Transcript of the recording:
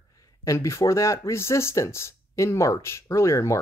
And before that, resistance in March, earlier in March.